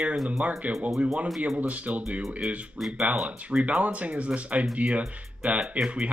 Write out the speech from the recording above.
In the market, what we want to be able to still do is rebalance. Rebalancing is this idea that if we